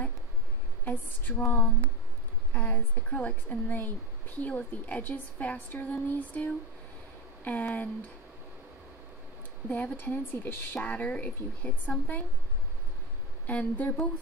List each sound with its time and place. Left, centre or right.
0.8 s speech: left
9.7 s speech: left
13.5 s speech: left